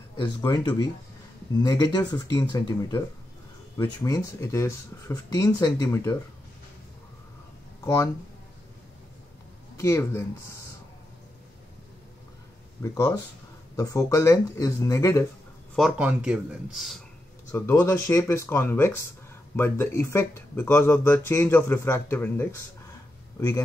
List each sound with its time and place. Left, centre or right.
0.2 s speech: centre
7.8 s speech: centre
9.8 s speech: centre
12.8 s speech: centre
15.7 s speech: centre
17.5 s speech: centre